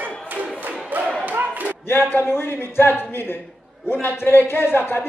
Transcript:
Miaka miwili mitatu minne unatelekeza kabisa.